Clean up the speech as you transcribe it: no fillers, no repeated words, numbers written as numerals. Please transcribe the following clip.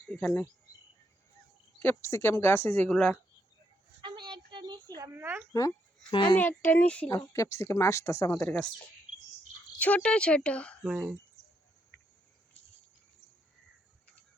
এখানে ক্যাপসিকাম গাছ যেগুলা। আমি একটা নিছিলাম না? হ্যাঁ। আমি একটা নিছিলাম। ক্যাপসিকাম আসতেছে আমাদের কাছে। ছোট ছোট। হ্যাঁ।